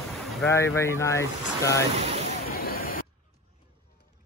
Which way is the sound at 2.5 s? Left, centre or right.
Left.